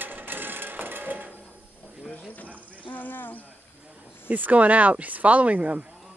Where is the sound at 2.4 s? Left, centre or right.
Right.